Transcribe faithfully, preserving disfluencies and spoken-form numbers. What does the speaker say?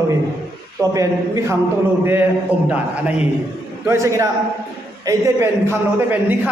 ตัวเป็นมิขังตัวโลเดอมดานอันนี้ตัวสิ่งนะไอเตเป็นขังโลเตเป็นนิ